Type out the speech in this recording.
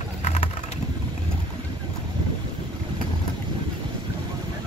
(no speech)